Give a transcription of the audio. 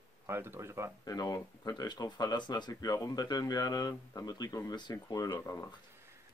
Haltet euch ran. Genau, könnt ihr euch darauf verlassen, dass ich wieder rumbetteln werde, damit Rico ein bisschen Kohle locker macht.